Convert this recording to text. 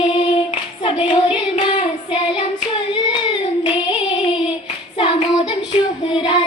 സഭയോരിൽ മസലം ചൊല്ലുന്നേ, സാമോദം ശുഹ്റ.